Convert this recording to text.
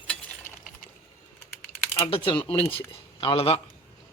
அடைச்சிடணும், முடிஞ்சுச்சு, அவ்வளோதான்.